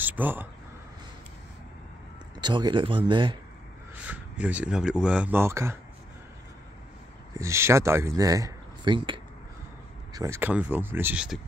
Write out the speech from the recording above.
Spot. Target, look one there. You know, there's another little marker. There's a shadow in there, I think. That's where it's coming from. And it's just the